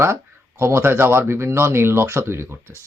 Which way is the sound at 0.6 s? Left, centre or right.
Right.